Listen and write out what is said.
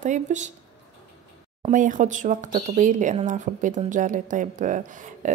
يطيبش وما ياخدش وقت طويل، لأنه نعرف البيضنجان يطيب.